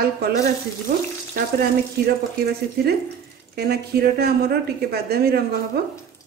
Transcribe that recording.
Colour ଆସିଯିବ, ତାପରେ ଆମେ କ୍ଷୀର ପକାଇବା ସେଥିରେ, କାହିଁକିନା କ୍ଷୀରଟା ଆମର ଟିକେ ବାଦାମୀ ରଙ୍ଗ ହେବ।